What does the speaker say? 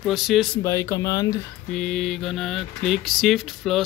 Process by command, we gonna click shift plus.